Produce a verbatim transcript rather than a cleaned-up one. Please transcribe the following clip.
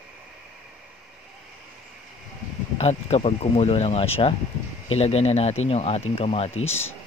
At kapag kumulo na nga siya, ilagay na natin yung ating kamatis.